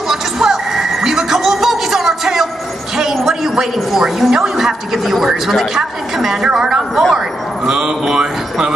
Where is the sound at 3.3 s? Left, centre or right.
Centre.